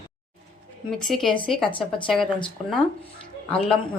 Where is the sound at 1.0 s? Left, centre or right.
Centre.